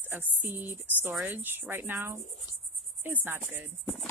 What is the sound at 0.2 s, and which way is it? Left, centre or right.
Cricket, right.